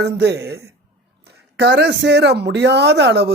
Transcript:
வாழ்ந்து கரை சேர முடியாத அளவு.